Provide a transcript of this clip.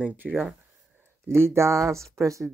Nigeria leaders, president.